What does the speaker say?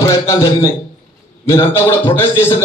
ప్రయత్నాలు జరిగినాయి. మీరంతా కూడా ప్రొటెస్ట్ చేశారు.